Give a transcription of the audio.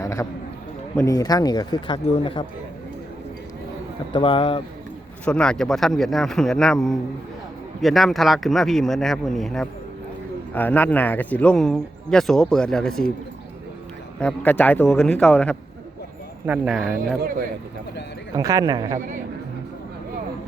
นะครับ มื้อนี้ทางนี้ก็คึกคักอยู่นะครับ ครับแต่ว่า ส่วนมากจะบ่ทันเวียดนาม เวียดนามทะลักขึ้นมาพี่เหมือนนะครับมื้อนี้นะครับ นัดหน้าก็สิลงยโสเปิดแล้วก็สินะครับกระจายตัวกันคือเก่านะครับ นัดหน้านะครับ อังคารหน้าครับ